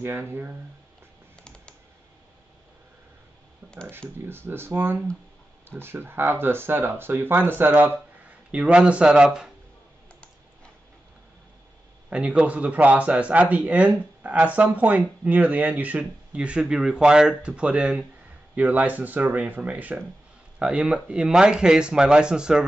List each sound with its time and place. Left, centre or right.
0.0 s speech: right
3.6 s speech: right; by 9.5 s centre
12.1 s speech: centre